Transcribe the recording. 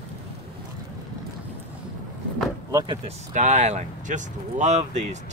Look at the styling. Just love these.